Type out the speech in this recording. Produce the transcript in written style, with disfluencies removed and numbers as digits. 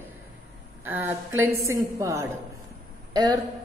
Cleansing pad.